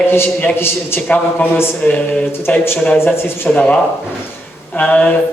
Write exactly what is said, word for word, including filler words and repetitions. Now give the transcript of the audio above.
Jakiś, jakiś ciekawy pomysł tutaj przy realizacji sprzedała.